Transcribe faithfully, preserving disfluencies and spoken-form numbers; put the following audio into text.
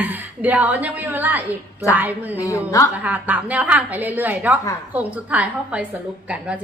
เดี๋ยวยังมีเวลาอีกหลายมืออยู่ แม่นเนาะ นะคะ ตามแนวทางไปเรื่อยๆเนาะ ค่ะ โค้งสุดท้ายเขาค่อยสรุปกันว่า